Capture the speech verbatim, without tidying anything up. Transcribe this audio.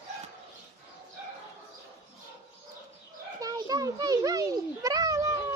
Dai, dai, dai, vai! Brava!